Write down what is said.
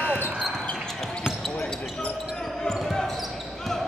I think it's totally ridiculous.